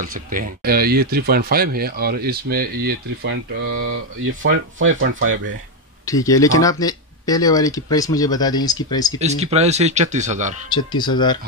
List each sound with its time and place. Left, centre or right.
0.0 s speech: right
6.0 s speech: centre
9.2 s speech: centre
10.7 s speech: centre